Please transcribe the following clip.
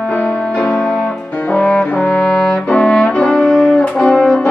(no speech)